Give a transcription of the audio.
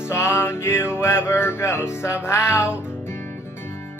Song you ever go somehow.